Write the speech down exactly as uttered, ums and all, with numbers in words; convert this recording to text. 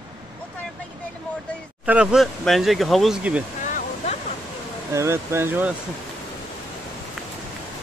O tarafa gidelim, orada yüz. Tarafı bence havuz gibi. Ha, oradan mı atlıyorlar? Evet, bence orası.